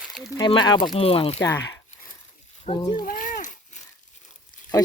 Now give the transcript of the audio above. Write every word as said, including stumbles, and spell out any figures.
ให้มาเอาบักม่วงจ้ะ เขาชื่อว่า